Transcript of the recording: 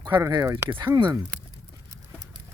역할을 해요. 이렇게 삭는.